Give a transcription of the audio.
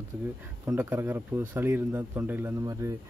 தொண்டை கரகரப்பு, சளி இருந்தால் தொண்டையில் அந்த மாதிரி.